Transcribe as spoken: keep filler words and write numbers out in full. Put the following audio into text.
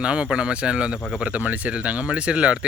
நாம இப்போ நம்ம சேனலில் வந்து பார்க்க போகிறது மல்லி சீரியல் தாங்க. மல்லி சீரியல் அடுத்து.